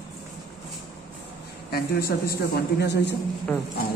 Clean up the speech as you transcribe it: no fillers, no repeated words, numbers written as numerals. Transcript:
Anterior সারফেসটা continuous হয়েছে। আর।